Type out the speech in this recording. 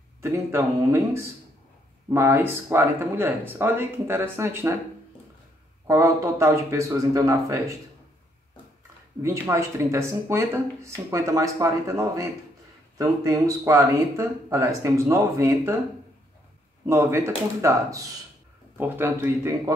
30 homens mais 40 mulheres. Olha aí que interessante, né? Qual é o total de pessoas, então, na festa? 20 mais 30 é 50, 50 mais 40 é 90. Então, temos 40, aliás, temos 90 convidados. Portanto, o item